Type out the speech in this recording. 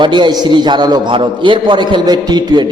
ODI series হারালো ভারত, এরপরে খেলবে টি-20।